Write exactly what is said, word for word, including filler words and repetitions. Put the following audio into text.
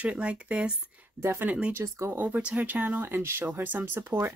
Like this, definitely just go over to her channel and show her some support.